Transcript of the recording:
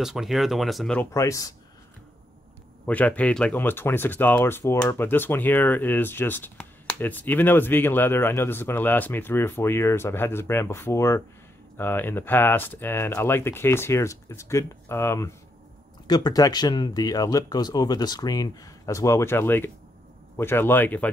This one here, the one that's the middle price, which I paid like almost $26 for. But this one here is just, it's, even though it's vegan leather, I know this is going to last me 3 or 4 years. I've had this brand before in the past, and I like the case here. It's good, good protection. The lip goes over the screen as well, which I like. If I